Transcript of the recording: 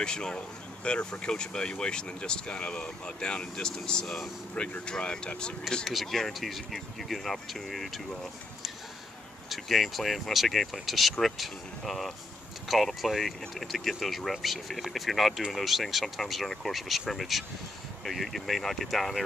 Better for coach evaluation than just kind of a down and distance regular drive type series. Because it guarantees that you get an opportunity to game plan. When I say game plan, to script, to call to play, and to get those reps. If you're not doing those things, sometimes during the course of a scrimmage, you may not get down there.